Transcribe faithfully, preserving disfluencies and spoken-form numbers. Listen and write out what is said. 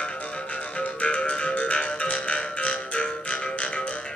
(no speech)